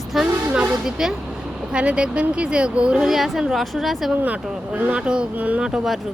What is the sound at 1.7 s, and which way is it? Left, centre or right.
Speech, centre.